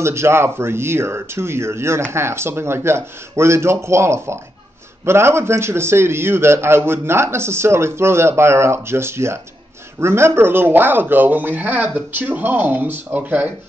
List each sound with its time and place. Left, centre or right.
0.0 s a man's voice: right